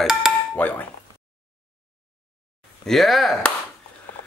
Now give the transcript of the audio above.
YI. Yeah.